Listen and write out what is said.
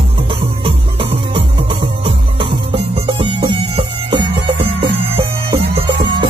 (no speech)